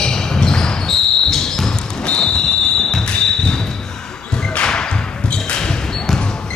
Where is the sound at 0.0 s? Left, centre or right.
Centre.